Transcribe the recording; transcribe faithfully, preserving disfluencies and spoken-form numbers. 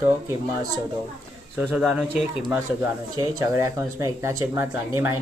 તો કિંમત શોધો. શું શોધવાનું છે? કિંમત શોધવાનું છે. છગડીયા કૌંસમાં એકના છેદમાં ત્રણની.